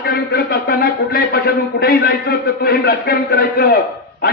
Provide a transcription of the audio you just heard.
राजकारण करत असताना कुठल्याही पक्षातून कुठेही जायचं, तत्वहीन राजकारण करायचं.